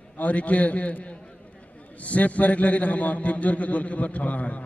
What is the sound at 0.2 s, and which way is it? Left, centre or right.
A man's voice, left.